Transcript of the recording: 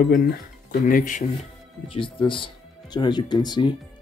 Ribbon connection, which is this. So as you can see,